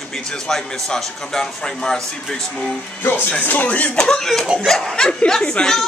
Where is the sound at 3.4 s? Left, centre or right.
Left.